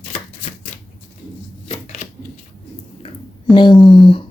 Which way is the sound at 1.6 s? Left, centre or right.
Left.